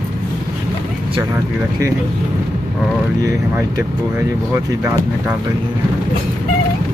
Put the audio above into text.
चढ़ा के रखे हैं। और ये हमारी टिप्पू है, ये बहुत ही दांत निकाल रही है।